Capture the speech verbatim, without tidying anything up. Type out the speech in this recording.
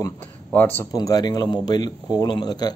വാട്സപ്പും കാര്യങ്ങളും മൊബൈൽ കോളും അതൊക്കെ.